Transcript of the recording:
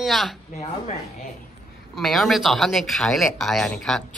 呀，美而美，美而美早餐店开了。哎呀，你看。